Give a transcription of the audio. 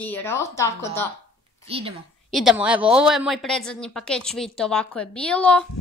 Tako da. Idemo. Idemo, evo, ovo je moj predzadnji paketić, vidite, ovako je bilo.